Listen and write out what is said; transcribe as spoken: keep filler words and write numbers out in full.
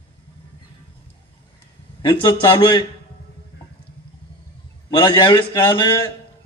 यांचं चालू आहे. मला ज्यावेळेस कळालं.